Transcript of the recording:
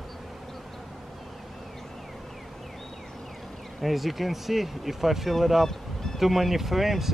As you can see, if I fill it up too many frames,